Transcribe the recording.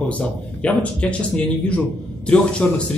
Взял. Я честно, я не вижу трех черных среди.